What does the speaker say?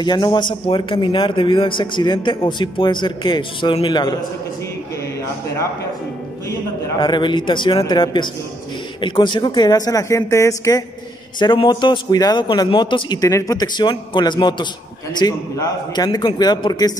¿Ya no vas a poder caminar debido a ese accidente o sí puede ser que suceda un milagro? Puede ser que sí, que a terapia, sí. Estoy yendo a terapia. A rehabilitación, a terapias. Sí. El consejo que le das a la gente es que cero motos, cuidado con las motos y tener protección con las motos. ¿Sí? Que anden con cuidado, sí. Que anden con cuidado porque este